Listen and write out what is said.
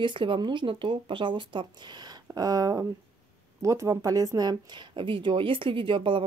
Если вам нужно, то, пожалуйста, вот вам полезное видео. Если видео было вам